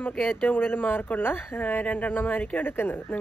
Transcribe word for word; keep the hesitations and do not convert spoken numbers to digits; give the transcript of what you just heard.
നമുക്ക് ഏറ്റവും കൂടുതൽ മാർക്കുള്ള രണ്ടെണ്ണമായിരിക്കും എടുക്കുന്നത്.